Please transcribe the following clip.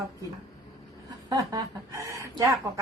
อบกิน ยากกว่า